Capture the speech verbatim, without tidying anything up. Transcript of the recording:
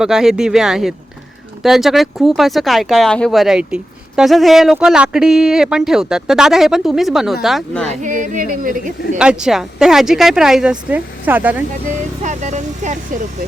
बघा, हे दिवे आहेत. त्यांच्याकडे खूप असं काय काय आहे व्हरायटी. तसंच हे लोक लाकडी हे पण ठेवतात. तर दादा, हे पण तुम्हीच बनवता? हे रेडीमेड घेतले. अच्छा, तर ह्याची काय प्राइस असते साधारण? त्याचे साधारण चारशे रुपये.